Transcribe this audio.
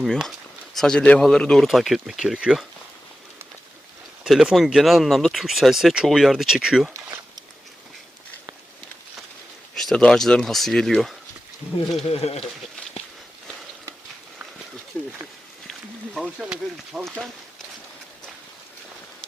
Olmuyor. Sadece levhaları doğru takip etmek gerekiyor. Telefon genel anlamda Turkcell'se çoğu yerde çekiyor. İşte dağcıların hası geliyor. Tavşan efendim, tavşan.